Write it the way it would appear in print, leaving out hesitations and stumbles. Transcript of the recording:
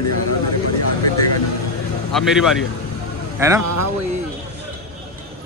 अब मेरी बारी है, है ना? हाँ वही।